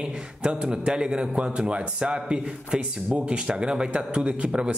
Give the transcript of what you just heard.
Tanto no Telegram quanto no WhatsApp, Facebook, Instagram, vai estar tudo aqui para você.